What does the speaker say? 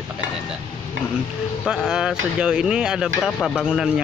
Pakai tenda. Pak, sejauh ini ada berapa bangunan?